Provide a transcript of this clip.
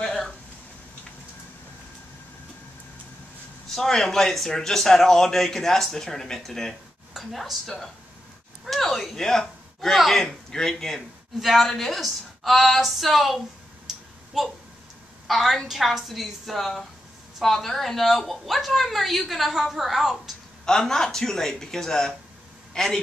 Where? Sorry I'm late, sir. Just had an all-day canasta tournament today. Canasta? Really? Yeah. Great game. Great game. That it is. Well, I'm Cassidy's father, and what time are you gonna have her out? I'm not too late because Annie.